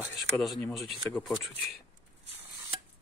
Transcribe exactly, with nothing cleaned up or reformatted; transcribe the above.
Szkoda, że nie możecie tego poczuć.